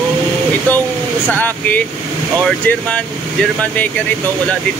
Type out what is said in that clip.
Itong sa Aki or German maker ito, wala dito.